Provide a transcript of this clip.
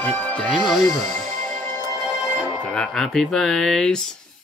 It's game over. Look at that happy face.